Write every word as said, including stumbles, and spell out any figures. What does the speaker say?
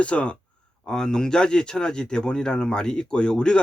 그래서 어, 농자지 천하지 대본이라는 말이 있고요. 우리가.